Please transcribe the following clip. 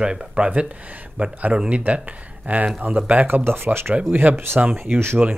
Drive private, but I don't need that. And on the back of the flash drive we have some usual.